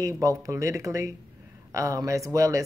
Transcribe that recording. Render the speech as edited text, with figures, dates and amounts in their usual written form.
Both politically, as well as